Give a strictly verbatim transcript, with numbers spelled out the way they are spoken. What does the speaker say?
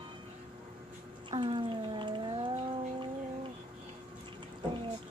Uh,